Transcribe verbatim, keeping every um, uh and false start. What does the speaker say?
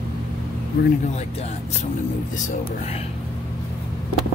We're gonna go like that. So I'm gonna move this over.